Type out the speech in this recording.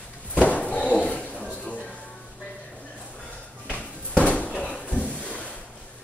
Oh, that was cool.